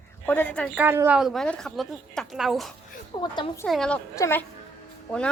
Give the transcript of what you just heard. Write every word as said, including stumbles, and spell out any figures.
คนจะจัดการเราหรือไม่ก็ขับรถจับเราพวกคนจะไม่ใช่อย่างนั้นหรอกใช่ไหม โอ้นะ